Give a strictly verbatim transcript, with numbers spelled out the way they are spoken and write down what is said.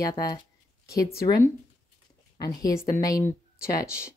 Other kids' room, and here's the main church.